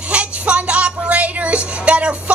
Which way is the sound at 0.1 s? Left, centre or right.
Right.